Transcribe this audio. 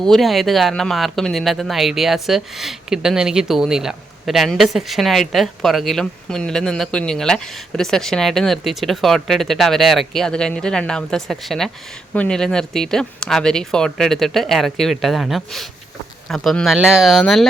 ദൂരമായത് കാരണം ആർക്കും ഇതിന്റെ അകത്തുനിന്ന് ഐഡിയാസ് കിട്ടുമെന്ന് എനിക്ക് തോന്നിയില്ല. രണ്ട് സെക്ഷനായിട്ട് പുറകിലും മുന്നിലും നിന്ന കുഞ്ഞുങ്ങളെ ഒരു സെക്ഷനായിട്ട് നിർത്തിച്ചിട്ട് ഫോട്ടോ എടുത്തിട്ട് അവരെ ഇറക്കി. അത് കഴിഞ്ഞിട്ട് രണ്ടാമത്തെ സെക്ഷനെ മുന്നിൽ നിർത്തിയിട്ട് അവർ ഫോട്ടോ എടുത്തിട്ട് ഇറക്കി വിട്ടതാണ്. അപ്പം നല്ല നല്ല.